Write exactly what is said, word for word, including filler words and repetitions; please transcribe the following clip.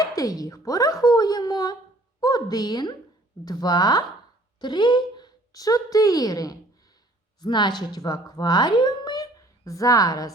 Давайте їх порахуємо. Один, два, три, чотири. Значить, в акваріумі зараз.